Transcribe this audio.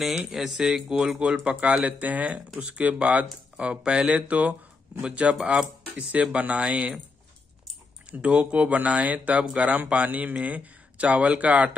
नहीं, ऐसे गोल गोल पका लेते हैं। उसके बाद पहले तो जब आप इसे बनाएं, डो को बनाएं, तब गर्म पानी में चावल का आटा।